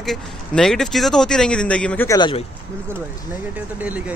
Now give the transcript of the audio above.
Negative चीज़ें तो होती रहेंगी ज़िंदगी में, क्यों कैलाश भाई? बिल्कुल भाई, नेगेटिव तो डेली का।